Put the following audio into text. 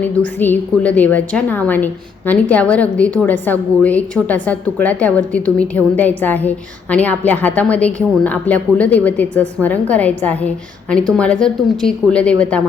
आणि दुसरी कुलदेवाच्या नावाने. आणि त्यावर अगदी थोडासा गूळ, एक छोटासा तुकडा त्यावरती तुम्ही ठेवून द्यायचा आहे आणि आपल्या हातामध्ये घेऊन आपल्या कुलदेवतेचं स्मरण करायचं आहे. आणि तुम्हाला जर तुमची कुलदेवता